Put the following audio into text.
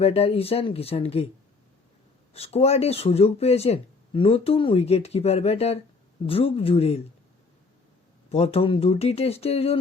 Batter ঈশান কিষানকে। স্কোয়াডে সুযোগ পেয়েছেন নতুন wicket keeper batter ধ্রুব জুরেল। প্রথম দুটি টেস্টের জন্য।